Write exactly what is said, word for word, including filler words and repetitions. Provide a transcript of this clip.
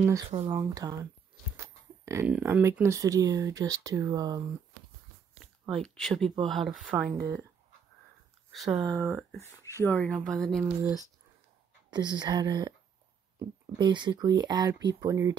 This for a long time, and I'm making this video just to um like show people how to find it. So if you already know by the name of this, this is how to basically add people in your